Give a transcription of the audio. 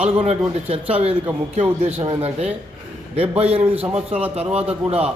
పాల్గొన్నటువంటి చర్చా వేదిక ముఖ్య ఉద్దేశం ఏంటంటే 78 సంవత్సరాల తర్వాత కూడా.